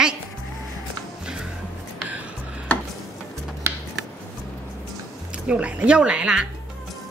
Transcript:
哎，又来了，又来了。